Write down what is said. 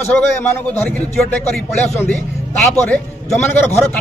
ସେବକ ଏମାନଙ୍କୁ ଧରିକିରି ଜିଓ ଟେକ୍ କରିକି ପଳେଇ ଆସୁଛନ୍ତି। ତାପରେ ଯେଉଁମାନଙ୍କର ଘର।